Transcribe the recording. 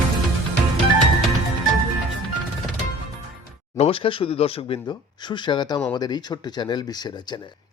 নমস্কার শুধু দর্শকবৃন্দ, সুস্বাগতম আমাদের এই ছোট্ট চ্যানেল বিশ্বের রচনায়।